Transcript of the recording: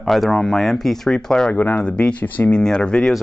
Either on my MP3 player, I go down to the beach, you've seen me in the other videos.